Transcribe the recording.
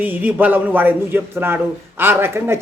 ఇది బలం అని వాడు ఎందుకు చెప్తున్నాడు? ఆ రకంగా.